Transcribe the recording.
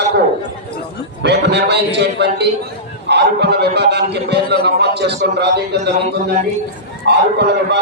రేపు నిర్వహించేటువంటి ఆరుపళ్ళ విభాగానికి పేర్లు నమోదు చేసుకుని రాజేయడం జరుగుతుందండి. ఆరుపళ్ళ విభాగం.